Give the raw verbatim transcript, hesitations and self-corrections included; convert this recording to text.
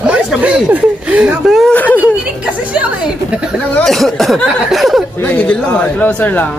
Umayos kami. Nanginginig kasi siya eh. Ilang nga. Nagigil lang eh. Closer lang.